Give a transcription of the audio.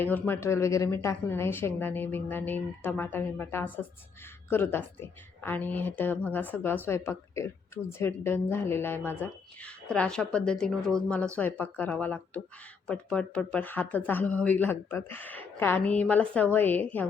Material वगैरे मी टाकले नाही, शेंगदाणे बिंगदाणे, टमाटा बिमाटा असंच करत असते. आणि इथं बघा सगळा स्वयंपाक A to Z done झालेला आहे माझा. तर अशा पद्धतीनं रोज मला स्वयंपाक करावा लागतो. पटपट पटपट हात चालवावे लागतात आणि मला सवय आहे ह्या.